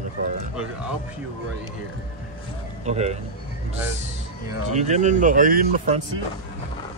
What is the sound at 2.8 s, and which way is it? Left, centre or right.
Speech, right.